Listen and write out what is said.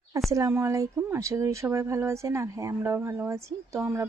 আসসালামু আলাইকুম, আশা করি সবাই ভালো আছেন। আর হ্যাঁ, আমরাও ভালো আছি। তো আমরা